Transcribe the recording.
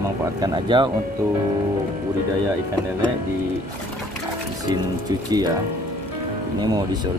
Manfaatkan aja untuk budidaya ikan lele di mesin cuci ya. Ini mau